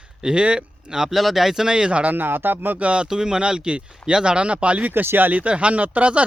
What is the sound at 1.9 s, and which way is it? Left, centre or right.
Speech, right.